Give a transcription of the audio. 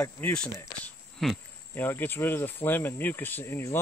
Like Mucinex. You know, it gets rid of the phlegm and mucus in your lungs.